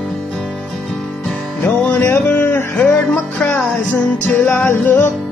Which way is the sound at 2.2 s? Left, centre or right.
Left.